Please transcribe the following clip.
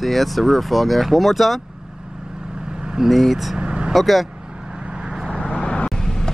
See, that's the rear fog there. One more time. Neat. Okay.